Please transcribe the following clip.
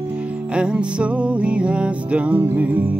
And so he has done me.